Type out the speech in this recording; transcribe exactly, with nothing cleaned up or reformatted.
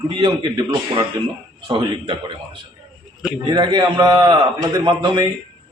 ট্যুরিজমকে develop করার জন্য সহযোগিতা করে আমাদের সাথে। এর আগে আমরা আপনাদের মাধ্যমে।